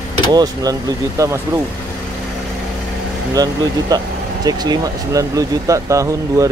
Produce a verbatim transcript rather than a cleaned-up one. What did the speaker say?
Oh, sembilan puluh juta Mas Bro. sembilan puluh juta C X lima sembilan puluh juta tahun dua.